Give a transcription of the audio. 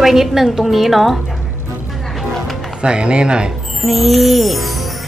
ไว้นิดนึงตรงนี้เนาะ ใส่นี่หน่อย นี่